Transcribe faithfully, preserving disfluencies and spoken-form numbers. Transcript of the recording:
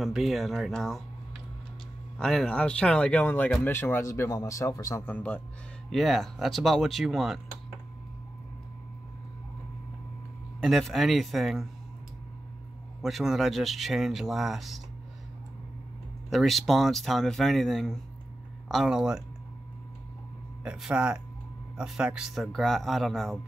Be in right now. I didn't, I was trying to like go in like a mission where I just be by myself or something, but yeah, that's about what you want. And if anything, which one did I just change last? The response time, if anything, I don't know what if that affects the gra-, I don't know.